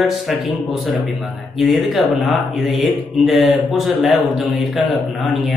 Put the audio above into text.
ஸ்ட்ரக்கிங் poster அப்படிம்பாங்க. இது எதுக்கு அப்படின்னா, இந்த போஸ்டரில் ஒருத்தவங்க இருக்காங்க அப்படின்னா நீங்கள்